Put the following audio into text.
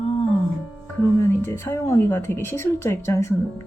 그러면 이제 사용하기가 되게 시술자 입장에서는.